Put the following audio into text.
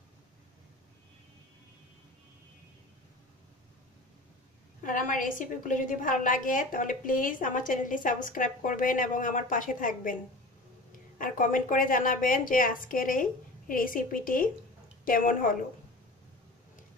আর আমার রেসিপিগুলো যদি ভালো লাগে তাহলে প্লিজ আমার চ্যানেলটি সাবস্ক্রাইব করবেন এবং আমার পাশে থাকবেন, আর কমেন্ট করে জানাবেন যে আজকের এই রেসিপিটি কেমন হলো।